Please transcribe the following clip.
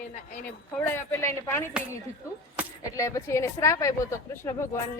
એને ખવડાવ્યા પહેલા એને પાણી પી લીધું હતું, એટલે પછી એને શ્રાપ આપ્યો હતો કૃષ્ણ ભગવાન.